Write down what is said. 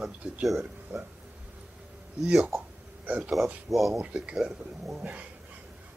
Bir tekke verin falan. Yok. Her taraf dağılmış tekkeler falan.